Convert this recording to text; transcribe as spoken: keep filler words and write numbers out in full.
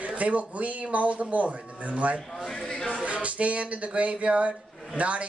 They will gleam all the more in the moonlight. Stand in the graveyard, nodding.